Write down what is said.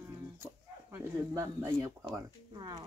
Se mba nye kɔgɔrɔ.